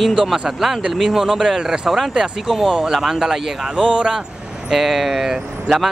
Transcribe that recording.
Indo Mazatlán, del mismo nombre del restaurante, así como la banda La Llegadora, la